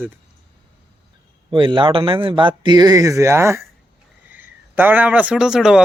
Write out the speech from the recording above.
ওই লাউটা না বাড়তি হয়ে গেছে। হ্যাঁ, তারপরে আমরা ছোট ছোট।